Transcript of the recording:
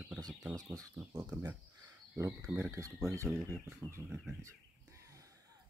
Para aceptar las cosas que no puedo cambiar. Valor para cambiar aquellas que puedo y sabiduría para reconocer la diferencia.